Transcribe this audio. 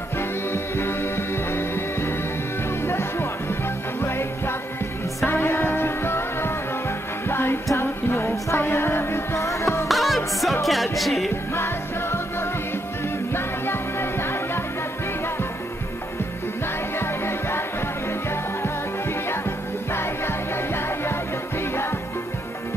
Fire, light up your fire. Oh, it's so catchy.